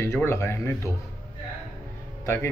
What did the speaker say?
Change over लगाए हमने 2, ताकि।